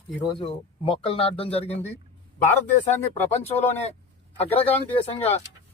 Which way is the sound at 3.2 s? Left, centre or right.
Centre.